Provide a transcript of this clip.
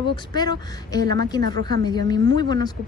Robux, pero la máquina roja me dio a mí muy buenos cupones.